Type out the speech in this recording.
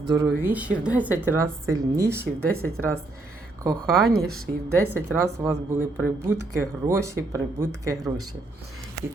Здоровіші, в 10 разів сильніші, в 10 разів коханіші, і в 10 разів у вас були прибутки, гроші, прибутки, гроші. І